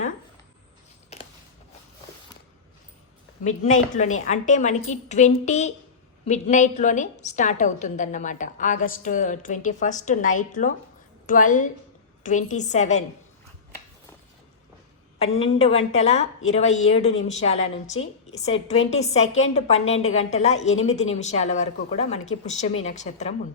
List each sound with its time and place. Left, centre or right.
1.1 s a sound: centre
3.4 s a woman's voice: left
15.2 s a woman's voice: centre